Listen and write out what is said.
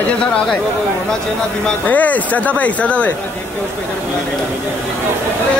Sir आ गए। होना चाहिए ना दिमाग। ए सदा भाई, सदा भाई।